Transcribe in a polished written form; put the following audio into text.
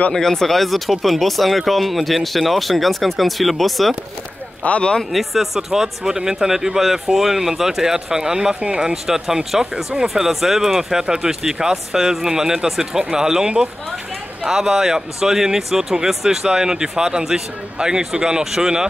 Gerade eine ganze Reisetruppe, ein Bus angekommen und hier hinten stehen auch schon ganz, ganz, ganz viele Busse. Aber nichtsdestotrotz wurde im Internet überall empfohlen, man sollte eher Trang An machen anstatt Tam Chok. Ist ungefähr dasselbe, man fährt halt durch die Karstfelsen und man nennt das hier trockene Halongbucht. Aber ja, es soll hier nicht so touristisch sein und die Fahrt an sich eigentlich sogar noch schöner.